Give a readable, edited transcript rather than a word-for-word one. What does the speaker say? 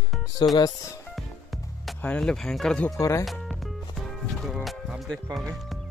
So guys finally भयंकर धूप हो रहा है, तो आप देख पाओगे।